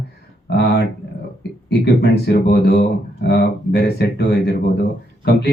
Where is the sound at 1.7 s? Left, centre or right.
Left.